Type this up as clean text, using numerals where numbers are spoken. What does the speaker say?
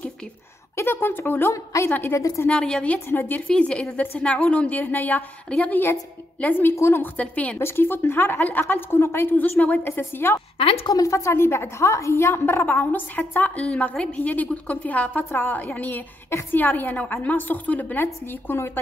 كيف كيف. إذا كنت علوم أيضا، إذا درت هنا رياضيات هنا دير فيزياء، إذا درت هنا علوم دير هنايا رياضيات، لازم يكونوا مختلفين باش كيفوت نهار على الأقل تكونوا قريتوا زوج مواد أساسية. عندكم الفترة اللي بعدها هي من 4:30 حتى المغرب، هي اللي قلت لكم فيها فترة يعني اختيارية نوعا ما، surtout البنات اللي يكونوا.